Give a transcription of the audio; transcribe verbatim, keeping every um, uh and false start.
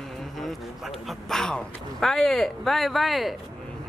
Buy it, buy it, buy it.